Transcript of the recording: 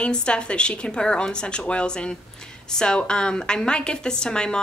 Stuff that she can put her own essential oils in. So I might give this to my mom.